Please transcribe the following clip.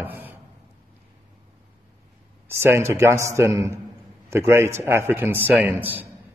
Saint Augustine, the great African saint,